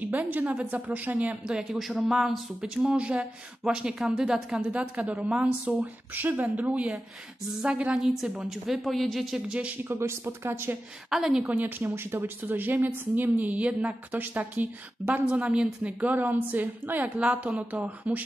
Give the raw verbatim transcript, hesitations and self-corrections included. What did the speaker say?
I będzie nawet zaproszenie do jakiegoś romansu. Być może właśnie kandydat, kandydatka do romansu przywędruje z zagranicy, bądź wy pojedziecie gdzieś i kogoś spotkacie, ale niekoniecznie musi to być cudzoziemiec, niemniej jednak ktoś taki bardzo namiętny, gorący, no jak lato, no to musi